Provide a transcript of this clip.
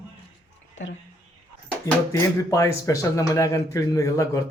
ತರ. ಇವತ್ತೇನ್ರಿಪ್ಪ ಈ ಸ್ಪೆಷಲ್ ನಮ್ಮ ಮನ್ಯಾಗ ಅಂತೇಳಿ ನಿಮಗೆಲ್ಲ.